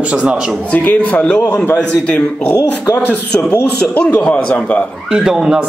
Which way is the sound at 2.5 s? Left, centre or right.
Left.